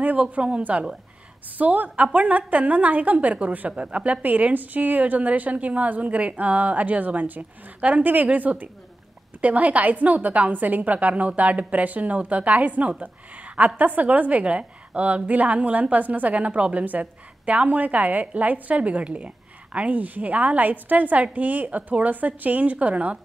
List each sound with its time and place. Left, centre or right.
0.3 s a woman's voice: right